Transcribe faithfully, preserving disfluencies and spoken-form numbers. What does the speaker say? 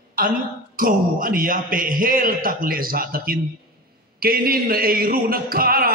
An ko ania pe hel tak le za takin keinin ei ru na kara.